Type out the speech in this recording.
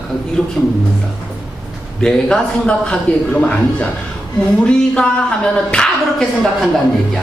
이렇게 묻는다. 내가 생각하기에 그러면 아니잖아. 우리가 하면은 다 그렇게 생각한다는 얘기야.